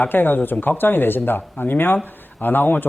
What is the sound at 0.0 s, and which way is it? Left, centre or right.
Speech, left.